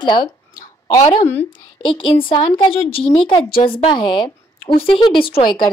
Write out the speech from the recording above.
मतलब ऑरम एक इंसान का जो जीने का जज्बा है उसे ही डिस्ट्रॉय कर।